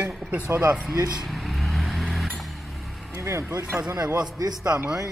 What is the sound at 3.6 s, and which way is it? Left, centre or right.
Speech, right.